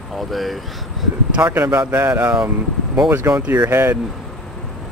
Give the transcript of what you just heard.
All day. Talking about that, what was going through your head?